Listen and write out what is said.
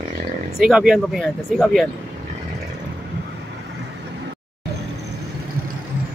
Siga viendo, mi gente, siga viendo.